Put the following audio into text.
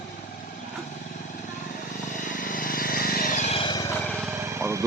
কত।